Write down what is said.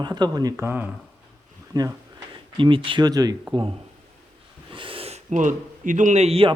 하다 보니까 그냥 이미 지어져 있고, 뭐 이 동네 이.